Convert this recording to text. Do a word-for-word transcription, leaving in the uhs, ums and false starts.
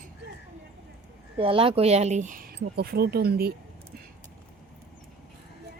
ఎలా కొయ్యాలి? ఒక ఫ్రూట్ ఉంది.